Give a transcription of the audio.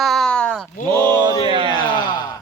Morya.